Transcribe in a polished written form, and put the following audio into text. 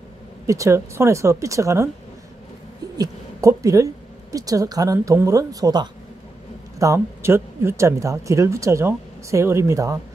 손에서 삐쳐가는 이 고삐를 삐쳐가는 동물은 소다. 그 다음 젖 유자입니다. 기를 붙여죠. 새을입니다.